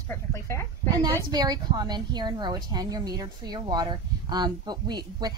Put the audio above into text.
Perfectly fair. And that's very common here in Roatan. You're metered for your water, but with